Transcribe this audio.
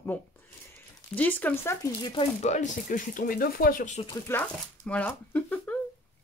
Bon. 10 comme ça, puis j'ai pas eu de bol, c'est que je suis tombée deux fois sur ce truc-là. Voilà.